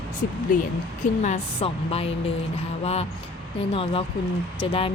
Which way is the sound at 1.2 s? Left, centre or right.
Left.